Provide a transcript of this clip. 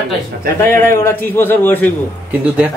27, 28, ওরা 30 বছর বয়স হইব। কিন্তু।